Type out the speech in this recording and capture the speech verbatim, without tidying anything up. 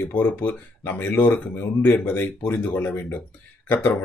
பொறுப்பு நம்ம எல்லோருக்கும் உண்டு என்பதை புரிந்து கொள்ள வேண்டும். கர்த்தர்.